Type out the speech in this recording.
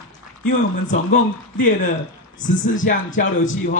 因为我们总共列了14项交流计划。